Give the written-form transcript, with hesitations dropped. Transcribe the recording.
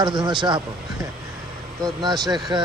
Нашапов. Тут наших.